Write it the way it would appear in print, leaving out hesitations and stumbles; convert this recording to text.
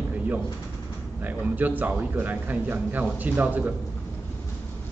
可以用。来，我们就找一个来看一下。你看我进到这个。